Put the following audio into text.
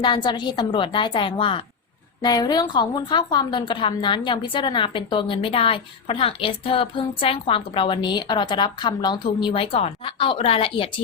ด้านเจ้าหน้าที่ตำรวจได้แจ้งว่า ในเรื่องของมูลค่าความโดนกระทำนั้นยังพิจารณาเป็นตัวเงินไม่ได้ เพราะทางเอสเธอร์เพิ่งแจ้งความกับเราวันนี้ เราจะรับคำร้องทุกข์นี้ไว้ก่อน และเอารายละเอียดที่